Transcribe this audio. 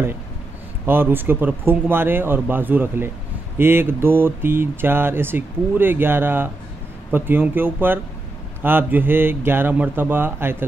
और उसके ऊपर फूंक मारे और बाजू रख ले। 1 2 3 4 ऐसे पूरे 11 पत्तियों के ऊपर आप जो है 11 मरतबा आयतल।